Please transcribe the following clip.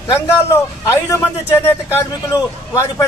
రంగాల్లో 5 మంది చేనేత కార్మికులు వారిపై.